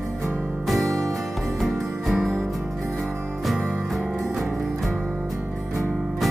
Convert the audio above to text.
(no speech)